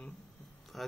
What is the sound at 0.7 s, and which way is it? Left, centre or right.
Speech, centre.